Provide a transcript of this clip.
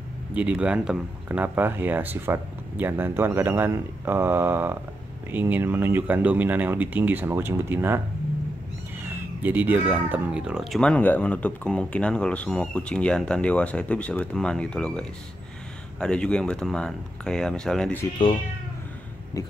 Jadi berantem. Kenapa? Ya sifat jantan itu kan kadang kan ingin menunjukkan dominan yang lebih tinggi sama kucing betina. Jadi dia berantem gitu loh. Cuman nggak menutup kemungkinan kalau semua kucing jantan dewasa itu bisa berteman gitu loh guys. Ada juga yang berteman. Kayak misalnya di situ di